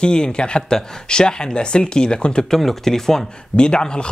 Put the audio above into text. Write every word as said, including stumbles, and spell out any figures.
إن كان حتى شاحن لاسلكي إذا كنت بتملك تليفون بيدعم.